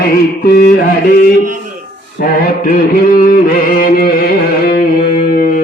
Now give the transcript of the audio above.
வைத்து அடி போற்றுகின்றேனே.